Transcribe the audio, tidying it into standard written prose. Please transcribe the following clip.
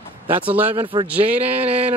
That's 11 for Jaden, and